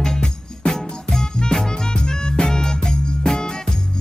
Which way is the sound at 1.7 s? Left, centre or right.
Left.